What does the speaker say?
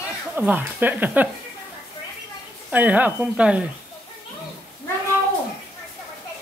Vah pe. Ai ha kum tai.